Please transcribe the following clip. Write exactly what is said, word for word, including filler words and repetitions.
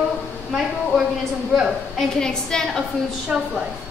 Microorganism growth and can extend a food's shelf life.